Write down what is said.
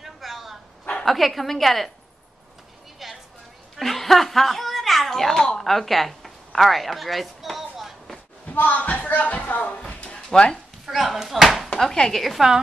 An umbrella. Okay, come and get it. Can you get it for me? I don't feel it at all. Yeah. Okay. All right. I'll be right. Small one. Mom, I forgot my phone. What? I forgot my phone. Okay, get your phone.